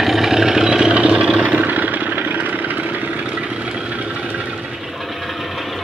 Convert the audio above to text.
(no speech)